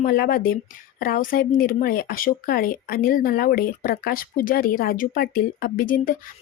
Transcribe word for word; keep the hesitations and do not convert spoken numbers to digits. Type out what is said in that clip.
Malabade, Raosaheb Nirmale, Ashok Kale, Anil Nalawade, Prakash Pujari, Raju Patil, Abhijit.